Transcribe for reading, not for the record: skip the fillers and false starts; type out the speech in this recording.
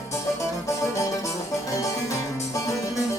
(no speech)